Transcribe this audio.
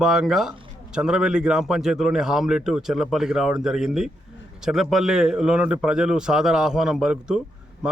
భాగంగా చంద్రవెల్లి గ్రామ పంచాయతీలోని హామ్లెట్ చెర్లపల్లికి రావడం జరిగింది. చెర్లపల్లిలో నుండి ప్రజలు సాదర ఆహ్వానం పలుకుతూ.